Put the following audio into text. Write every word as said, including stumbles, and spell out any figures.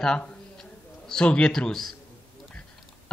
था सोवियत रूस।